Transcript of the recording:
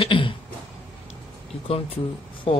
You come to 4.